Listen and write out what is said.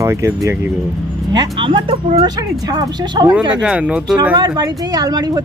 সবাইকে দিয়ে কি দেবো? হ্যাঁ, আমার তো পুরোনো শাড়ি ঝাপ, সে সবাই জানে। পুরোনো কেন, নতুন সবার বাড়িতেই আলমারি।